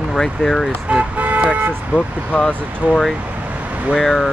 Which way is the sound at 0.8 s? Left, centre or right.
Right.